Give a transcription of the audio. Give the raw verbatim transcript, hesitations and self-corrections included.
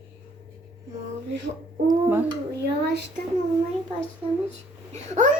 Mavi. Oo, yavaştan olmaya başlamış.